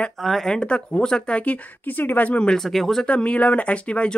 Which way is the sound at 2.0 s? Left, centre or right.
Left.